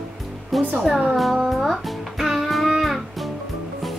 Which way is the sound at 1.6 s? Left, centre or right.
Centre.